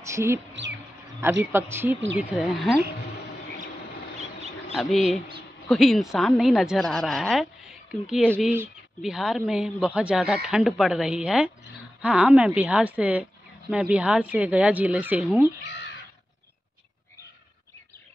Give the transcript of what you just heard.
अभी पक्षी दिख रहे हैं। अभी कोई इंसान नहीं नज़र आ रहा है क्योंकि अभी बिहार में बहुत ज़्यादा ठंड पड़ रही है। हाँ, मैं बिहार से गया ज़िले से हूँ।